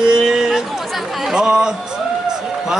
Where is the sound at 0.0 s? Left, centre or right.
Centre.